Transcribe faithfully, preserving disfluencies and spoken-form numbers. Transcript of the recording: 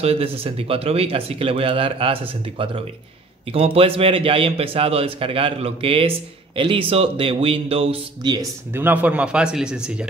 Es de sesenta y cuatro bits, así que le voy a dar a sesenta y cuatro bits. Y como puedes ver, ya he empezado a descargar lo que es el I S O de Windows diez de una forma fácil y sencilla.